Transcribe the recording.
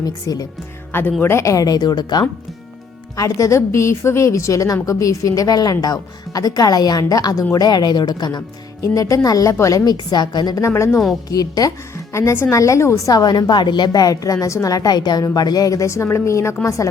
മിക്സിയിൽ, അതും കൂടെ ആഡ് ചെയ്ത് കൊടുക്കാം. അടുത്തത് ബീഫ് വേവിച്ചാൽ നമുക്ക് ബീഫിന്റെ വെള്ളം ഉണ്ടാവും, അത് കളയാണ്ട് അതും കൂടെ ആഡ് ചെയ്ത് കൊടുക്കണം. എന്നിട്ട് നല്ല പോലെ മിക്സ് ആക്കുക. എന്നിട്ട് നമ്മൾ നോക്കിയിട്ട് എന്ന് വെച്ചാൽ നല്ല ലൂസ് ആവാനും പാടില്ല ബാറ്റർ, എന്ന് വെച്ചാൽ നല്ല ടൈറ്റ് ആവാനും പാടില്ല. ഏകദേശം നമ്മൾ മീനൊക്കെ മസാല